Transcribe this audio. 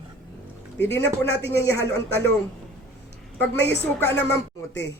Pwede na po natin yung ihalo ang talong. Pag may suka naman puti.